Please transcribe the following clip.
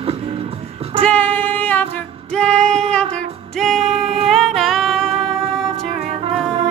Day after day after day and after.